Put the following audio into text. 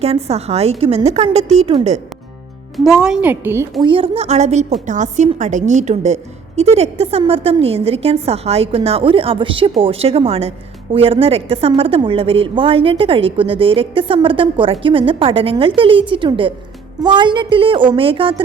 സഹായിക്കുമെന്ന് കണ്ടെത്തിയിട്ടുണ്ട്. വാൾനട്ടിൽ ഉയർന്ന അളവിൽ പൊട്ടാസ്യം അടങ്ങിയിട്ടുണ്ട്. ഇത് രക്തസമ്മർദ്ദം നിയന്ത്രിക്കാൻ സഹായിക്കുന്ന ഒരു അവശ്യ പോഷകമാണ്. ഉയർന്ന രക്തസമ്മർദ്ദമുള്ളവരിൽ വാൾനട്ട് കഴിക്കുന്നത് രക്തസമ്മർദ്ദം കുറയ്ക്കുമെന്ന് പഠനങ്ങൾ തെളിയിച്ചിട്ടുണ്ട്. വാൾനട്ടിലെ ഒമേഗ-3.